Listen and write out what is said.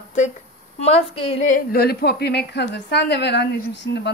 Tık. Maske ile lollipop yemek hazır. Sen de ver anneciğim şimdi bana.